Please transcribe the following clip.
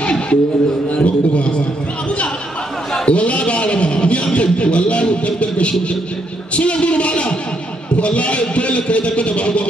Wallahi ba raba ni an kai, wallahi dambe ga shi suna gudu bala, wallahi dole kai dambe da bago.